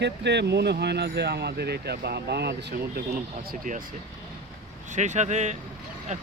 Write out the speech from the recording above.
ক্ষেত্রে মনে হয় না যে আমাদের এটা বাংলাদেশের মধ্যে কোনো ভার্সিটি আছে। সেই সাথে।